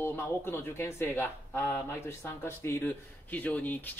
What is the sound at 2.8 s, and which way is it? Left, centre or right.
Speech, left.